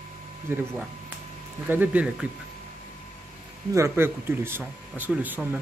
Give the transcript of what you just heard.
Vous allez voir. Regardez bien les clips. Nous n'allons pas écouter le son parce que le son même.